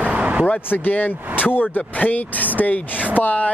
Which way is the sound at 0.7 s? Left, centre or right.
Left.